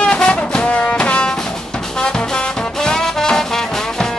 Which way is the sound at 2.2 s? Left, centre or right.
Left.